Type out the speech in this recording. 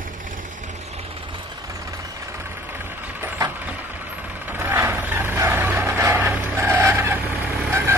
(no speech)